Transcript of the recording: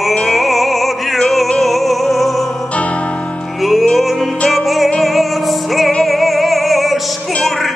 Non te posso.